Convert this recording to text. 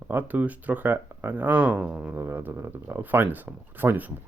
A tu już trochę. A, no, dobra. Fajny samochód, fajny samochód.